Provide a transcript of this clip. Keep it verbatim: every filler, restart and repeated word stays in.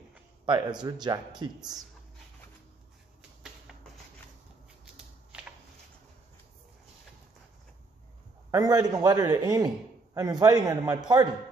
By Ezra Jack Keats. I'm writing a letter to Amy. I'm inviting her to my party.